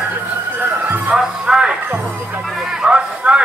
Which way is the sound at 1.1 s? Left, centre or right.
Centre.